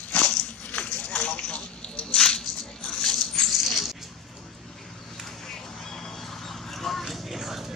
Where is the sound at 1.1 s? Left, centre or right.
Left.